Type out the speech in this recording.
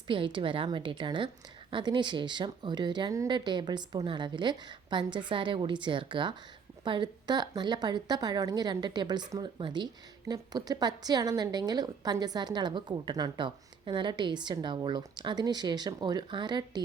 ആയിട്ട് വരാൻ വേണ്ടിയിട്ടാണ്. അതിനുശേഷം ഒരു 2 ടേബിൾ സ്പൂൺ അളവിൽ പഞ്ചസാര കൂടി ചേർക്കുക. നല്ല പഴുത്ത പഴമാണെങ്കിൽ 2 ടേബിൾ സ്പൂൺ മതി. പിന്നെ ഒത്തിരി പച്ചയാണെന്നുണ്ടെങ്കിൽ പഞ്ചസാരന്റെ അളവ് കൂട്ടണം കേട്ടോ, എന്നാലേ ടേസ്റ്റ് ഉണ്ടാവുള്ളൂ. അതിനുശേഷം ഒരു അര